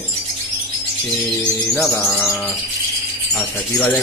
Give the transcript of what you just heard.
Y nada, hasta aquí va a llegar.